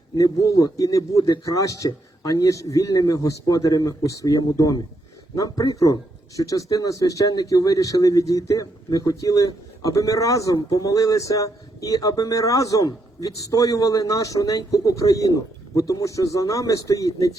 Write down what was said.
Не було і не буде краще, аніж вільними господарями у своєму домі. Нам прикро, що частина священників вирішили відійти. Ми хотіли, аби ми разом помолилися і аби ми разом відстоювали нашу неньку Україну, бо тому що за нами стоїть не